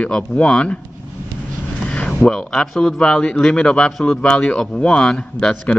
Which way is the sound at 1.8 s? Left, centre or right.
Centre.